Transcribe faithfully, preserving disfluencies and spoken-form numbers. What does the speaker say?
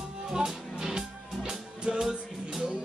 Cause if you know.